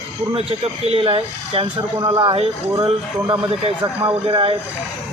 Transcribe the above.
पूर्ण चेकअप केलेला आहे. कॅन्सर कोणाला आहे, ओरल तोंडामध्ये काही जखमा वगैरे आहेत.